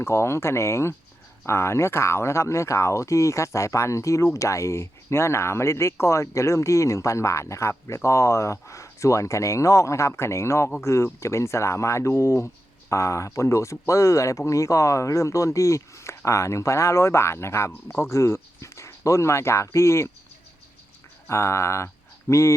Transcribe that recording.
ของแขนง เนื้อขาวนะครับ เนื้อขาวที่คัดสายพันธุ์ที่ลูกใหญ่ เนื้อหนาเมล็ดเล็กก็จะเริ่มที่ 1,000 บาทนะครับ แล้วก็ ส่วนแขนงนอกนะครับ แขนงนอกก็คือจะเป็นสลามาดู ปนโดซุปเปอร์อะไรพวกนี้ก็เริ่มต้นที่1,500 บาทนะครับ ก็คือ ต้นมาจากที่ มี